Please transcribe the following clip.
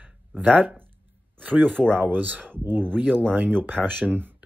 That 3 or 4 hours will realign your passion.